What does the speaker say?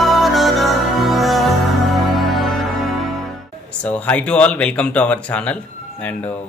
So hi to all, welcome to our channel. And.